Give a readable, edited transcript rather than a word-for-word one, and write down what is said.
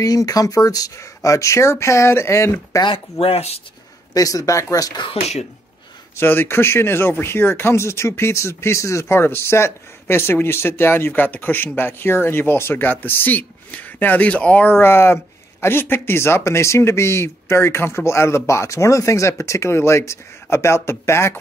Comforts chair pad and backrest, basically the backrest cushion. So the cushion is over here. It comes as two pieces as part of a set. Basically, when you sit down, you've got the cushion back here, and you've also got the seat. Now, these are, I just picked these up, and they seem to be very comfortable out of the box. One of the things I particularly liked about the back